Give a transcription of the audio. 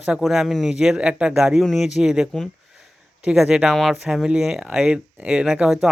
করে আমি নিজের একটা গাড়িও নিয়েছি, এই দেখুন, ঠিক আছে। এটা আমার ফ্যামিলি, এনাকে হয়তো।